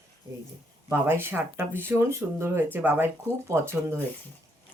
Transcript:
এই যে বাবাই শার্টটা ভীষণ সুন্দর হয়েছে, বাবাইয়ের খুব পছন্দ হয়েছে।